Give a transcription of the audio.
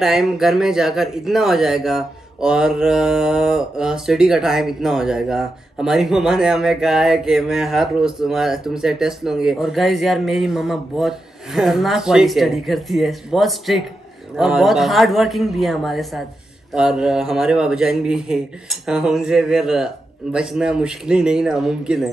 Time घर में जाकर इतना हो जाएगा और स्टडी का टाइम इतना हो जाएगा। हमारी मम्मा ने हमें कहा है कि मैं हर रोज़ तुमसे टेस्ट लूँगी। और गाइस यार मेरी मम्मा बहुत खतरनाक वाली स्टडी करती है, बहुत स्ट्रिक्ट और बहुत हार्ड वर्किंग भी है हमारे साथ। और हमारे बाबा जान भी, उनसे फिर बचना मुश्किल ही नहीं ना मुमकिन है।